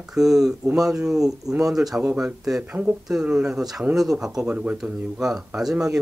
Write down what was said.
그 오마주 음원들 작업할 때 편곡들을 해서 장르도 바꿔버리고 했던 이유가 마지막에.